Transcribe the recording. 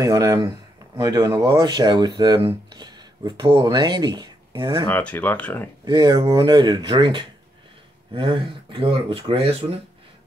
On we're doing a live show with Paul and Andy. You know? Archie Luxury. Yeah, well, I needed a drink. Yeah, God, it was grouse, wasn't it?